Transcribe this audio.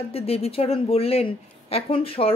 দেবীচরণ বললেন, এখন।